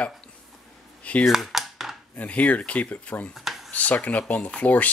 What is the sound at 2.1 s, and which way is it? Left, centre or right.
Speech, left.